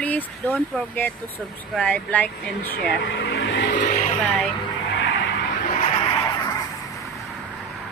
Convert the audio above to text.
Please don't forget to subscribe, like, and share. Bye-bye.